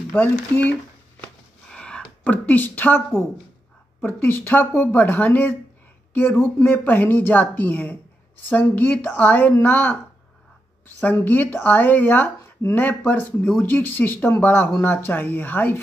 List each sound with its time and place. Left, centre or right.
0.1 s speech: centre
1.2 s a sound: centre
4.0 s speech: left
11.0 s speech: left